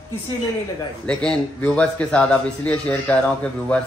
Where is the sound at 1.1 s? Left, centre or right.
Centre.